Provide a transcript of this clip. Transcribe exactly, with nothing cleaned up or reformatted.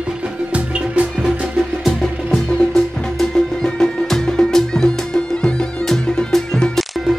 (no speech)